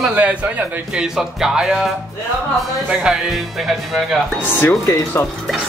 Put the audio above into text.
問你係想人哋技術解啊？你諗下定係點樣㗎？小技術。